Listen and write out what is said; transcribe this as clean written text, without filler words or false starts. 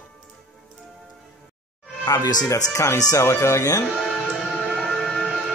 Obviously, that's Connie Sellecca again.